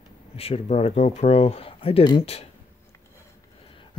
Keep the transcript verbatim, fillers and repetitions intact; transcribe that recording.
I should have brought a GoPro. I didn't.